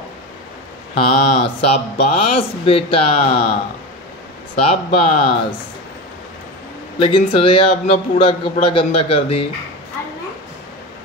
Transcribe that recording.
हाँ शाबाश बेटा, शाबाश। लेकिन श्रेया अपना पूरा कपड़ा गंदा कर दी। और मैं?